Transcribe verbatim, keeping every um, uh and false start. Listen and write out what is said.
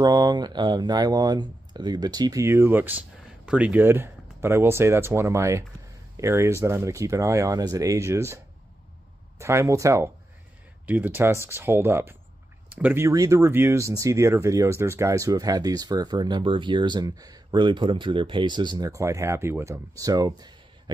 Strong uh, nylon. The, the T P U looks pretty good, but I will say that's one of my areas that I'm gonna keep an eye on as it ages. Time will tell. Do the tusks hold up? But if you read the reviews and see the other videos, there's guys who have had these for, for a number of years and really put them through their paces, and they're quite happy with them. So